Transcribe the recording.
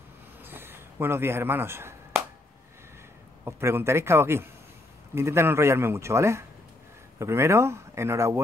Buenos días, hermanos. Os preguntaréis qué hago aquí. Intento no enrollarme mucho, ¿vale? Lo primero, enhorabuena.